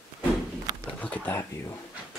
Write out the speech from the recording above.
But look at that view.